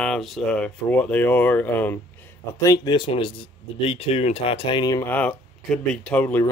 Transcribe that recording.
Knives for what they are. I think this one is the D2 in titanium. I could be totally